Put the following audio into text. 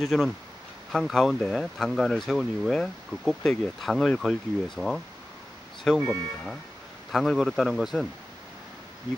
주주는 한 가운데 당간을 세운 이후에 그 꼭대기에 당을 걸기 위해서 세운 겁니다. 당을 걸었다는 것은 이